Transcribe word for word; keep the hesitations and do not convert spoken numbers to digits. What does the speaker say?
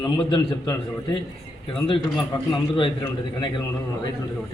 నమ్మొద్దని చెప్తున్నారు కాబట్టి ఇక్కడ అందరూ, ఇక్కడ మన పక్కన అందరూ రైతులు ఉండేది, కనేకల్ మండలంలో రైతులు ఉంటారు కాబట్టి.